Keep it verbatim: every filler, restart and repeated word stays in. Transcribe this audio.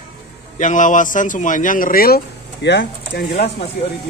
Yang lawasan semuanya ngeril ya, yang jelas masih original.